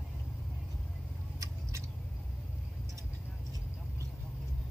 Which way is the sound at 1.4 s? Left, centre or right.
Right.